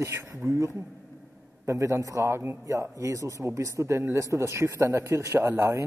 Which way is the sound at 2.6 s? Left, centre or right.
Right.